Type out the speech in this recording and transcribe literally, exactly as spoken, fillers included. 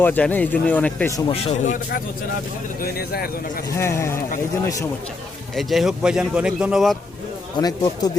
যায় না, এই জন্য অনেকটাই সমস্যা হয়েছে। কাজ হচ্ছে না, বেশি দৈনিক যায় এর জন্য কাজ। হ্যাঁ হ্যাঁ হ্যাঁ এই জন্যই সমস্যা। এই যাই হোক ভাইজানকে অনেক ধন্যবাদ, অনেক তথ্য।